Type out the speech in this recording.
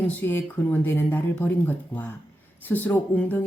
생수의 근원되는 나를 버린 것과 스스로 웅덩이.